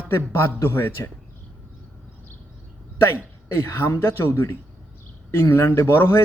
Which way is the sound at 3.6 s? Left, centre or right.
Left.